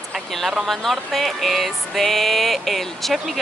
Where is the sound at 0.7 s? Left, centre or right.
Centre.